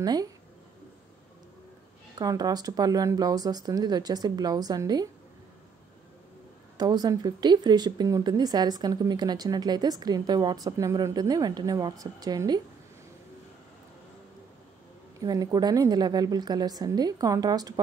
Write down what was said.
ఉన్నాయి. కాంట్రాస్ట్ పళ్ళు and blouse వస్తుంది. ఇది వచ్చేసి బ్లౌజ్ అండి. 1050 ఫ్రీ షిప్పింగ్ ఉంటుంది. శారీస్ కనుక మీకు నచ్చినట్లయితే స్క్రీన్పై వాట్సాప్ నెంబర్ ఉంటుంది, వెంటనే వాట్సాప్ చేయండి. ఇవన్నీ కూడా ఇందులో అవైలబుల్ కలర్స్ అండి. కాంట్రాస్ట్.